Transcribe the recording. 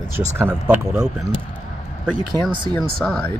It's just kind of buckled open, but you can see inside.